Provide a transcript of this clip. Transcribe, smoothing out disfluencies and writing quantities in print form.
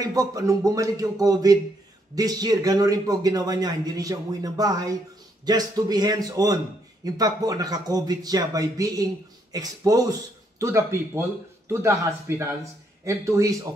Rin po, nung bumalik yung COVID this year, gano'n rin po ginawa niya. Hindi rin siya umuwi ng bahay just to be hands-on. In fact po, naka-COVID siya by being exposed to the people, to the hospitals, and to his